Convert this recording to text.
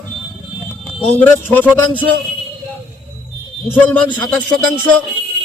কংগ্রেস 6%, মুসলমান 27%।